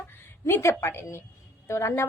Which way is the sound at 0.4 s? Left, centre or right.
Left.